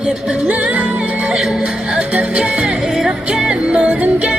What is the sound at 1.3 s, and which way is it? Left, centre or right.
Speech, centre.